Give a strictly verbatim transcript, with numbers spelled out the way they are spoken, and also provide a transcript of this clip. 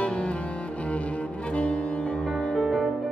(no speech)